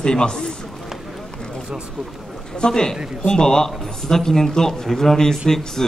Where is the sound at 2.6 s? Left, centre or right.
Left.